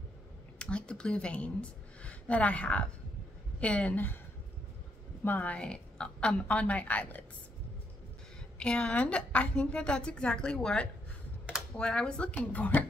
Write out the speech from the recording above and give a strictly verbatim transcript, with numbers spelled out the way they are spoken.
Like the blue veins that I have in my, um, on my eyelids. And I think that that's exactly what, what I was looking for.